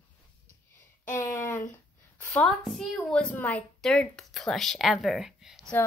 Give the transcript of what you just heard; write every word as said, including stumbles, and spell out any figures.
And Foxy was my third plush ever. So.